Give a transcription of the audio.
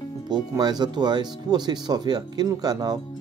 Um pouco mais atuais, que vocês só vê aqui no canal.